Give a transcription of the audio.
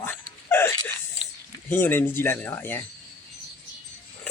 ဟင်းရည်လေးမြည်ကြည့်လိုက်မယ်နော်အရင်။